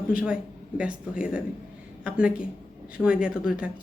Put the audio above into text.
তখন সবাই ব্যস্ত হয়ে যাবে, আপনাকে সময় দেওয়া তো দূরে থাক।